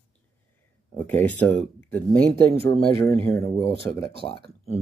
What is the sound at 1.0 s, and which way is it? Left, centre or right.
Speech, centre.